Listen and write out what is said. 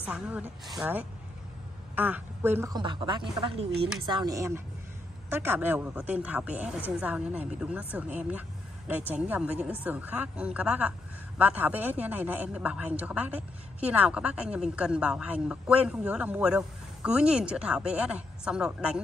Sáng hơn đấy. Đấy. À quên mất không bảo các bác nhé, các bác lưu ý này, dao này em này. Tất cả đều phải có tên Thảo PS ở trên dao như này mới đúng nó xưởng em nhé, để tránh nhầm với những cái xưởng khác các bác ạ. Và Thảo PS như này là em mới bảo hành cho các bác đấy. Khi nào các bác anh nhà mình cần bảo hành mà quên không nhớ là mua ở đâu, cứ nhìn chữ Thảo PS này, xong rồi đánh.